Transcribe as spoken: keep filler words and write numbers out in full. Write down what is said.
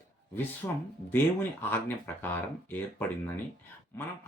విశ్వం దేవుని ఆజ్ఞ ప్రకారం ఏర్పడిందని మనం.